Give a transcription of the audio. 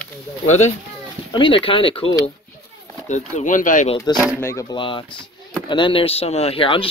Were they? I mean, they're kind of cool. The one valuable, this is Mega Bloks. And then there's some here.